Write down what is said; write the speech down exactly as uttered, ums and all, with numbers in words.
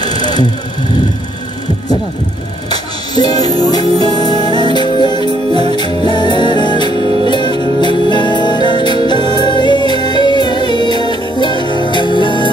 참.